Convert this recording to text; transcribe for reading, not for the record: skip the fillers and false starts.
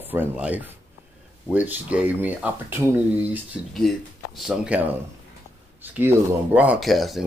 Friend Life, which gave me opportunities to get some kind of skills on broadcasting.